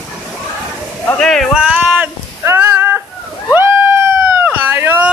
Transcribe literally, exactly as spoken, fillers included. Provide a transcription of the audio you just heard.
Okay, one! Ah! Woo! Ayos!